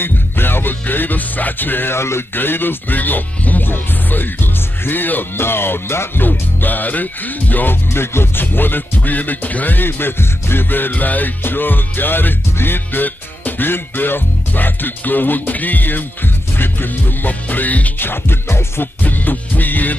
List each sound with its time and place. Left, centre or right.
0.0 s music: left
2.0 s speech: left
2.3 s music: left
7.9 s music: left
17.9 s music: left
19.0 s music: left